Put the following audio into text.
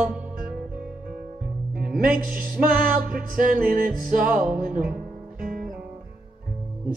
And it makes you smile, pretending it's all enough. And